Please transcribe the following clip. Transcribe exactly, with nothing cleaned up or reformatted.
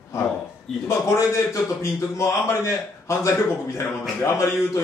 はい。まあいいです。まあこれでちょっとピンと、もうあんまりね、犯罪予告みたいなもんなんで、あんまり言うと。